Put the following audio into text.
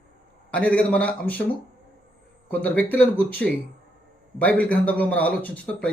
అనేది కదా మన అంశము. కొందరు వ్యక్తులను గూర్చి బైబిల్ గ్రంథంలో మనం ఆలోచించడం.